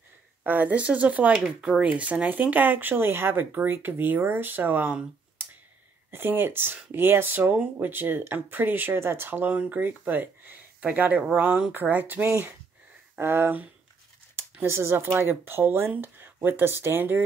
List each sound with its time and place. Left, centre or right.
0.4 s speech: right
1.3 s speech: centre
1.8 s speech: right
14.7 s speech: right